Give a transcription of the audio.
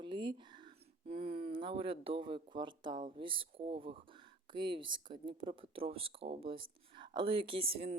На урядовий квартал, військових, Київська, Дніпропетровська область. Але якийсь він.